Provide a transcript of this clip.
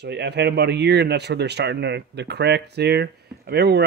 So I've had them about a year, and that's where they're starting to crack there. I mean, everywhere